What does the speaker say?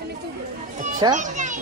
अच्छा।